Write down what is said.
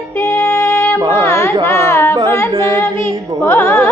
மகாபல விபோ.